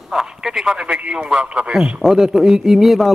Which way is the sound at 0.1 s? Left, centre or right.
Centre.